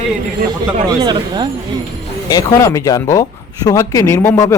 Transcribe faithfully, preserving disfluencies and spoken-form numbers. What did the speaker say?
হত্যা করা হয়েছে। এখন আমি জানবো সোহাগকে নির্মমভাবে।